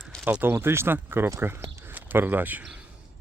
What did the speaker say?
Автоматична коробка передач.